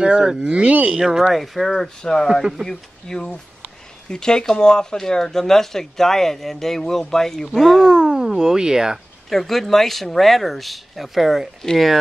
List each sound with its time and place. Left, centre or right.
0.0 s speech: centre
0.9 s speech: centre
7.8 s speech: centre
9.3 s speech: centre